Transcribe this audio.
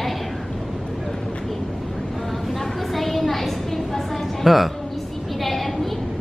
Okay. Kenapa saya nak explain pasal cara mengisi PDIF ni?